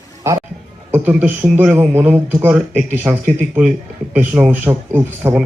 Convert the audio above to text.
অত্যন্ত সুন্দর এবং মনোমুগ্ধকর একটি সাংস্কৃতিক পরিবেশনা অনুষ্ঠান উপস্থাপন।